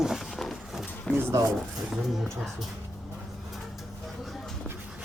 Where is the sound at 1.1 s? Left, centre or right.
Centre.